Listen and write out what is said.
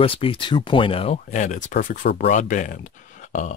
USB 2.0, and it's perfect for broadband.